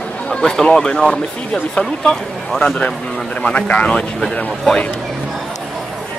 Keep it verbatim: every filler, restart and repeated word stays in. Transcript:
A questo logo enorme figa vi saluto, ora andremo, andremo a Nakano e ci vedremo poi.